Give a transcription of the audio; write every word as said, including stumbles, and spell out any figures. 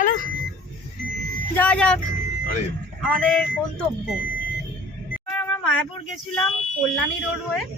চলো যাওয়া যাক আমাদের গন্তব্য। আমরা মায়াপুর গেছিলাম কল্যাণী রোড হয়ে।